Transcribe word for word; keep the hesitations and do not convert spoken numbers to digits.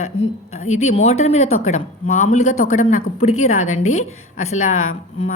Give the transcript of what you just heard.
ఇది మోటార్ మీద తొక్కడం. మామూలుగా తొక్కడం నాకు ఇప్పటికీ రాదండి. అసలా.